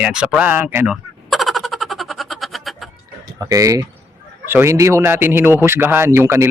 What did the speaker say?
Ayan, sa prank, ano. Okay. So hindi ho natin hinuhusgahan yung kanilang